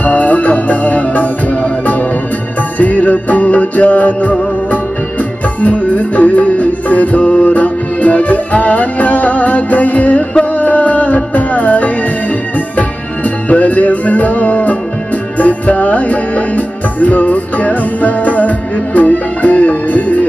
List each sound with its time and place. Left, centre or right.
0.0 s music: left
13.5 s music: left